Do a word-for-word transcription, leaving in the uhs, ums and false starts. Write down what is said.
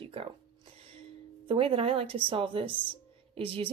You go. The way that I like to solve this is using